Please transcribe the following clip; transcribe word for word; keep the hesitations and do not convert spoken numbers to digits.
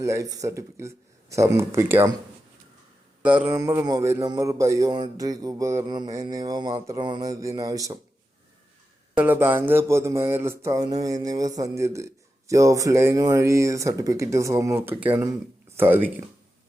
Life certificate സമർപ്പിക്കാം. Aadhaar number, mobile number, biometric ഉപകരണം എന്നിവ മാത്രമാണ് ഇതിനാവശ്യം. ബാങ്ക്, പൊതുമേഖലാ സ്ഥാപനം എന്നിവ സഞ്ചരിച്ച് ഓഫ്ലൈൻ വഴി സർട്ടിഫിക്കറ്റ് സമർപ്പിക്കാനും സാധിക്കും.